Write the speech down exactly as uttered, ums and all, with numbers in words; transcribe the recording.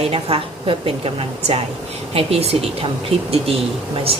นะคะ เพื่อเป็นกำลังใจให้พี่สิริทำคลิปดีๆ มาแช